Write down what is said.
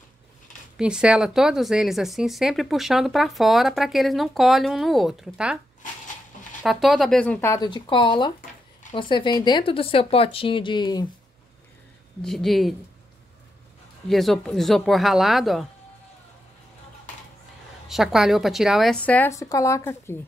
Pincela todos eles assim, sempre puxando pra fora, pra que eles não colhem um no outro, tá? Tá todo abesuntado de cola. Você vem dentro do seu potinho de isopor ralado, ó. Chacoalhou pra tirar o excesso e coloca aqui.